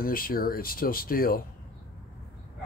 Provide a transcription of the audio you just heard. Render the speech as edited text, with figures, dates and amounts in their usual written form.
This year, it's still steel.